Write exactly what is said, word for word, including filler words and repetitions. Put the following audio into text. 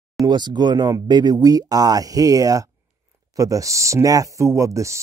What's going on, baby? We are here for the snafu of the